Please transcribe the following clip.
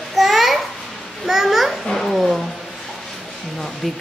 Mama? Oo. No, big.